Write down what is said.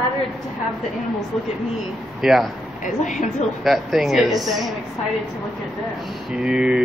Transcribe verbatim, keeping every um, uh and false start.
To have the animals look at me. Yeah. As I am to, That thing is to, as I am excited to look at them. Huge.